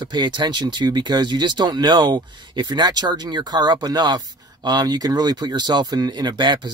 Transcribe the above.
To pay attention to, because you just don't know if you're not charging your car up enough, you can really put yourself in a bad position.